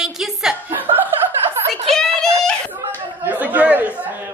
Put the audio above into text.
Thank you so. Security! Security!